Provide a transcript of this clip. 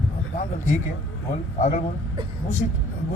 ઠીક હે, બોલ, આગળ બોલ.